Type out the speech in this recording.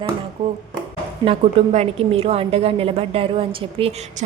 నాకు నా కుటుంబానికి మీరు అండగా నిలబడ్డారు అని చెప్పి.